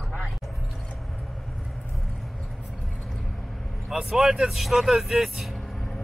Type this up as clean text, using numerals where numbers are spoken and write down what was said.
Асфальтец что-то здесь.